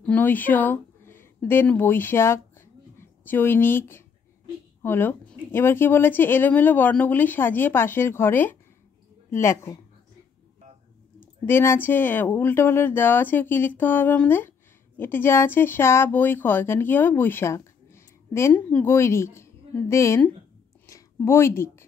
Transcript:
নৈশ, দেন বৈশাখ, চৈনিক হলো। এবার কি বলেছে? এলোমেলো বর্ণগুলি সাজিয়ে পাশের ঘরে লেখো। দেন আছে উল্টো পাল্টা দেওয়া আছে, কি লিখতে হবে আমাদের? এটা যা আছে সা বই খ, এখানে কি হবে? বৈশাখ, দেন গৈরিক, দেন বৈদিক।